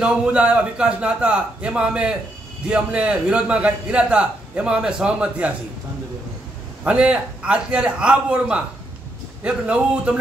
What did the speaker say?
9 મુદ્દા એવા વિકાસના હતા, એમાં અમે જે અમને વિરોધમાં કર્યા હતા એમાં અમે સહમત થયા છીએ. અને અત્યારે આ બોર્ડમાં એક નવું તમને.